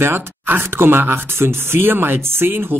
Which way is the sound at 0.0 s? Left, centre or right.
Right.